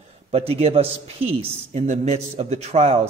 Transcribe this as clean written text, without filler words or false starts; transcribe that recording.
but to give us peace in the midst of the trials.